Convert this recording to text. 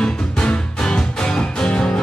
(no speech)